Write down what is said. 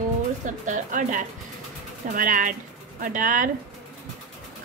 16, 17, 18. તમારા 18.